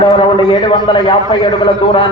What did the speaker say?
Round 750 అడుగుల దూరాన్ని.